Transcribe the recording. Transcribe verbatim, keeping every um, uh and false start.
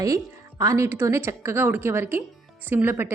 ఆ నీటితోనే చక్కగా ఉడికే వరకు సిమ్లో పెట్టే.